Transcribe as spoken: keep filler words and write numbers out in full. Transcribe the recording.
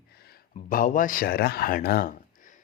ಭವಶರಹಣ.